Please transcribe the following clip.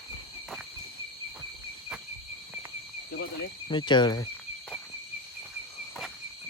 เจอป่ะตัวเล็ก ไม่เจอเลย